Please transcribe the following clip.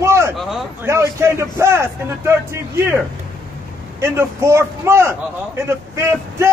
1. Now it came to pass in the 13th year, in the fourth month, in the fifth day.